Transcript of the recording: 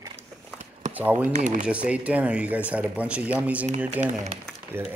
That's all we need. We just ate dinner. You guys had a bunch of yummies in your dinner. You had